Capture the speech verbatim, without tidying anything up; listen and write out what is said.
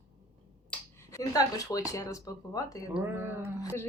Він також хоче розпакувати, я думаю. Скажи.